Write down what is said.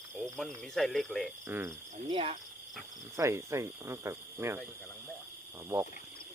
โอ้ มันมีไส้เล็กแหละ อันเนี้ย ใส่มันก็เนี่ย ไส้กำลังหม้อ บอก